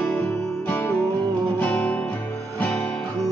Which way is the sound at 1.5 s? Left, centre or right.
Centre.